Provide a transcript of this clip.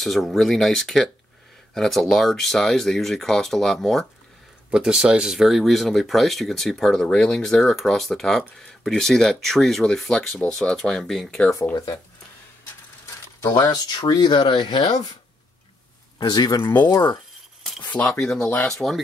This is a really nice kit, and it's a large size. They usually cost a lot more, but this size is very reasonably priced. You can see part of the railings there across the top, but you see that tree is really flexible, so that's why I'm being careful with it. The last tree that I have is even more floppy than the last one.